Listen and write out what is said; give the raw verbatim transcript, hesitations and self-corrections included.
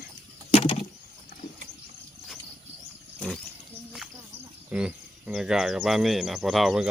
อืม อืมบรรยากาศกับบ้านนี่นะพอเฒ่าเพิ่นก็